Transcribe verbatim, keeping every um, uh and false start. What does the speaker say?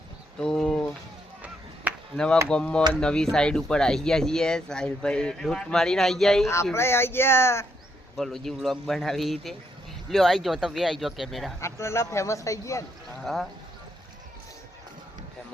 તો નવા ગામમાં નવી સાઈડ ઉપર આવી ગયા છીએ. સાહિલભાઈ લૂંટ મારીને આવી ગયા. આપણે આવી ગયા. બોલોજી વ્લોગ બનાવી તે. લ્યો, આવી જાઓ તમે, આવી જાઓ કેમેરા. આટલા ફેમસ થઈ ગયા ને. હા.